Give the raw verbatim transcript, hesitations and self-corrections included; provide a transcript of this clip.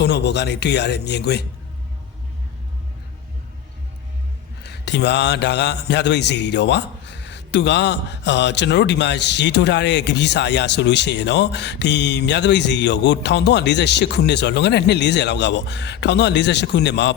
ုံးတော်ပေါ်ကနေတွေ့ရတဲ့မြင်ကွင်းဒီမှာဒါကမြသပိတ်စီတီတော်ပါ။သူကအာကျွန်တော်တို့ဒီမှာရေးထိုးထားတဲ့ကပီးစာအရဆိုလို့ရှိရင်တော့ဒီမြသပိတ်စီတီတော်ကိုတစ်ထောင့်သုံးရာလေးဆယ့်ရှစ်ခုနှစ်ဆိုတော့လွန်ခဲ့တဲ့နှစ်လေးဆယ်လောက်ကပေါ့။တစ်ထောင့်သုံးရာလေးဆယ့်ရှစ်ခုနှစ်မှာ